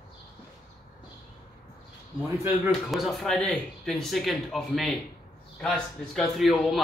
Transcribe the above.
Morning, Featherbrook. It was a Friday, 22nd of May. Guys, let's go through your warm-up.